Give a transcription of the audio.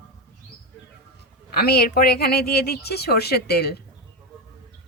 আমি এরপর এখানে দিয়ে দিচ্ছি সর্ষের তেল।